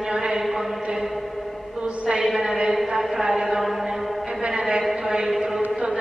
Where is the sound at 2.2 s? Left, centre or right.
Centre.